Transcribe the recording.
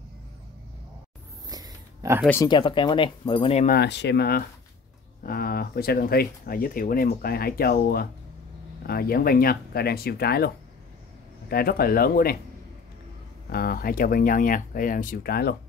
Rồi xin chào tất cả anh em, mời anh em xem với Trần Thi giới thiệu với anh em một cây hải châu dáng văn nhân, cây đang siêu trái luôn, trái rất là lớn quá nè. Hải châu văn nhân nha, cây đang siêu trái luôn.